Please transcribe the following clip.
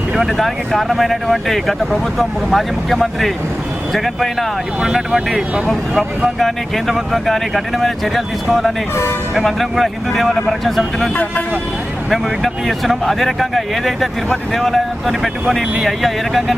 ఇటువంటి దానికి కారణమైనటువంటి గత ప్రభుత్వం, మాజీ ముఖ్యమంత్రి జగన్ పైన ఇప్పుడున్నటువంటి ప్రభుత్వం కానీ కేంద్ర ప్రభుత్వం కానీ కఠినమైన చర్యలు తీసుకోవాలని మేమందరం కూడా హిందూ దేవాలయ పరిరక్షణ సమితి నుంచి అందరూ మేము విజ్ఞప్తి చేస్తున్నాం. అదే రకంగా ఏదైతే తిరుపతి దేవాలయంతో పెట్టుకొని నీ అయ్యా ఏ రకంగా.